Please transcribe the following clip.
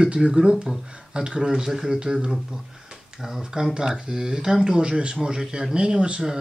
Группу, открою закрытую группу ВКонтакте. И там тоже сможете обмениваться.